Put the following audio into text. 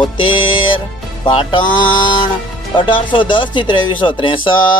72, Patan 1810થી 2363.